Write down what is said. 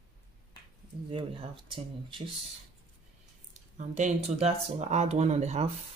There we have 10 inches, and then to that we'll add 1.5.